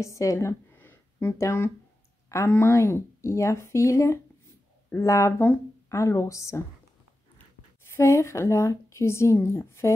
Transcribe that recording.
Vaisselle. Então, a mãe e a filha lavam a louça. Faire la cuisine.